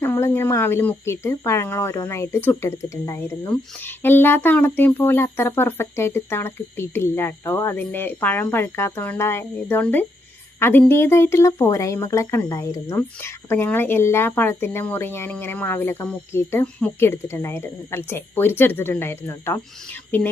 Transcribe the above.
നമ്മളിങ്ങനെ മാവിൽ മുക്കിയിട്ട് പഴങ്ങൾ ഓരോന്നായിട്ട് ചുട്ടെടുത്തിട്ടുണ്ടായിരുന്നു. എല്ലാ തവണത്തെയും പോലെ അത്ര പെർഫെക്റ്റായിട്ട് ഇത്തവണ കിട്ടിയിട്ടില്ല കേട്ടോ. അതിന്റെ പഴം പഴുക്കാത്തതുകൊണ്ടായതുകൊണ്ട് അതിന്റേതായിട്ടുള്ള പോരായ്മകളൊക്കെ ഉണ്ടായിരുന്നു. അപ്പോൾ ഞങ്ങൾ എല്ലാ പഴത്തിന്റെ മുറി ഞാനിങ്ങനെ മാവിലൊക്കെ മുക്കിയെടുത്തിട്ടുണ്ടായിരുന്നു, അല്ല പൊരിച്ചെടുത്തിട്ടുണ്ടായിരുന്നു കേട്ടോ. പിന്നെ.